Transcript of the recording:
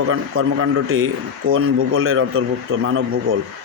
কর্মকাণ্ডটি কোন ভূগোলের অন্তর্ভুক্ত? মানব ভূগোল।